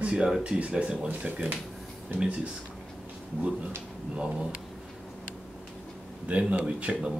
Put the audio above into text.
CRT is less than 1 second. That means it's good, normal. Then we check the